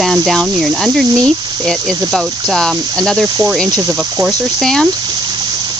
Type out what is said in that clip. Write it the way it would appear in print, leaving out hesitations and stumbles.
Sand down here, and underneath it is about another 4 inches of a coarser sand.